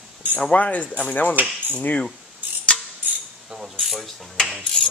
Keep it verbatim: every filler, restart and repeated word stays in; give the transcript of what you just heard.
Now why is, I mean, that one's like new. Someone's replaced them here recently.